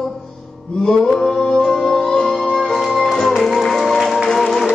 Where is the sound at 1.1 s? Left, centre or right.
Centre.